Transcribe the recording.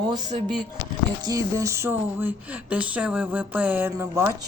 Собі, який дешевий, дешевий VPN, бач.